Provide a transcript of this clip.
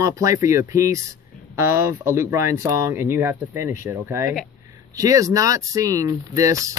I'm going to play for you a piece of a Luke Bryan song, and you have to finish it, okay? Okay. She has not seen this.